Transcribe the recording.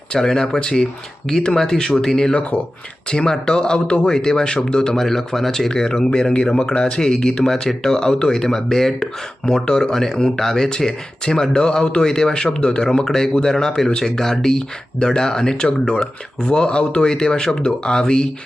ચાલો, એના પછી ગીતમાંથી શોધીને લખો. જેમાં ટ આવતો હોય તેવા શબ્દો તમારે લખવાના છે. એટલે રંગબેરંગી રમકડા છે એ ગીતમાં છે ટ આવતો હોય તેમાં બેટ, મોટર અને ઊંટ આવે છે. જેમાં ડ આવતો હોય તેવા શબ્દો, તો રમકડા એક ઉદાહરણ આપેલું છે, ગાડી, દડા અને ચકડોળ. વ આવતો હોય તેવા શબ્દો આવી.